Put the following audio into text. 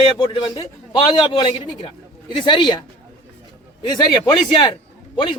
போட்டுட்டு வந்து பாதுகாப்பு வழங்கிட்டு நிக்கிறான். இது சரியா? இது சரியா? போலீஸ் யார்? போலீஸ்.